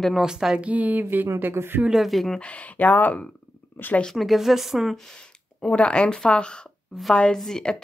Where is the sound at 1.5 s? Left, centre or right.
Right.